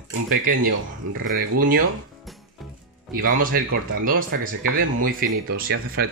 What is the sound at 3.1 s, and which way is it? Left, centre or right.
Speech, right.